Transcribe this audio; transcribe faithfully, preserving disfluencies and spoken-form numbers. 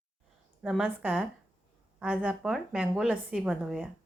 नमस्कार, आज आपण मँगो लस्सी बनवूया.